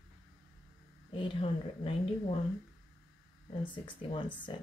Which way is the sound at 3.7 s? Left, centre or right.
Centre.